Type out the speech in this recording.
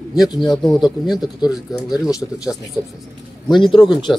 Нету ни одного документа, который говорил, что это частная собственность. Мы не трогаем частную.